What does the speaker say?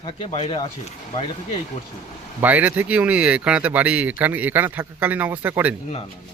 থাকে, বাইরে আছে, বাইরে থেকে এই করছে। বাইরে থেকেই উনি এখানেতে বাড়ি, এখানে থাকাকালীন অবস্থায় করেনি? না না না।